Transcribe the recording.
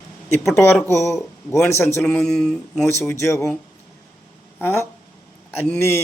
ఇప్పటి వరకు గోనె సంచులు మోసే ఉద్యోగం, అన్నీ.